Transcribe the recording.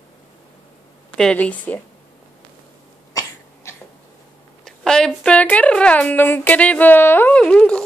Qué delicia. Ay, pero qué random, querido.